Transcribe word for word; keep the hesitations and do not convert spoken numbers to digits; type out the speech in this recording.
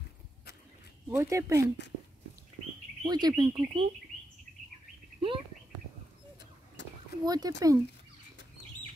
What happened? What happened, Cuckoo? Hmm? What happened?